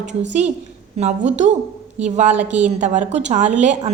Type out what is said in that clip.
చూసి నవ్వుతూ ఇవ్వాళకి ఇంతవరకు చాలులే.